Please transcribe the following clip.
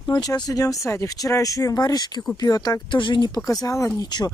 Ну, сейчас идем в садик. Вчера еще им варежки купила, так тоже не показала ничего.